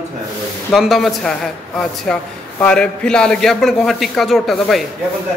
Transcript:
दांदा में छह है। अच्छा, और फिलहाल ज्ञापन को हाँ टिक्का जोटा था भाई।